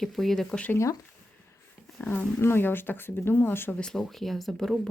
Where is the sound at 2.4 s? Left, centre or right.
Left.